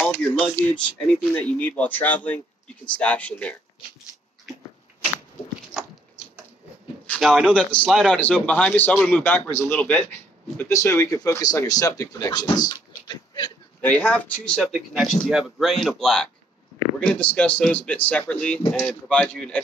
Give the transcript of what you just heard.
All of your luggage, anything that you need while traveling, you can stash in there. Now I know that the slide out is open behind me, so I'm going to move backwards a little bit, but this way we can focus on your septic connections. Now you have two septic connections. You have a gray and a black. We're going to discuss those a bit separately and provide you an